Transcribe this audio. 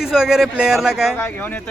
वगैरे प्लेअरला काय? घेऊन येतो.